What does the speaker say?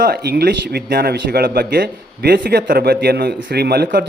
English, ವಿಜ್ಞಾನ ವಿಷಯಗಳ ಬಗ್ಗೆ ಬೇಸಿಗೆ ತರಬೇತಿಯನ್ನು ಶ್ರೀ ಮಲ್ಲಿಕಾರ್ಜುನ.